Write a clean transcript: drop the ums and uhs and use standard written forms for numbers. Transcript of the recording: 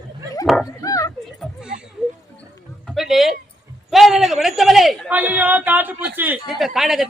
பெண்ணே, பேரழகு படைத்தவளே. ஐயோ, காட்டு பூச்சி. இந்த கானக.